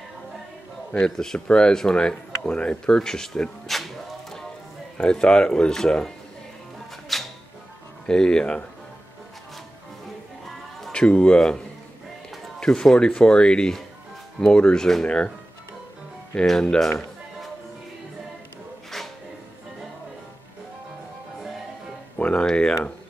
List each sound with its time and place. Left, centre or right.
0.9 s speech: centre
4.9 s speech: centre
7.1 s music: centre
8.1 s speech: centre
10.9 s speech: left
16.3 s speech: centre
18.9 s music: centre
22.1 s music: left